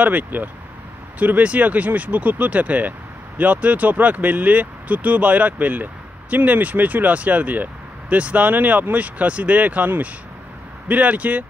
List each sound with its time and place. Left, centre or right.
0.0 s speech: right